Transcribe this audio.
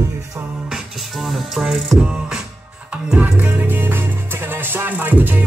Just wanna break, oh. I'm not gonna give in. Take a last shot, Michael J.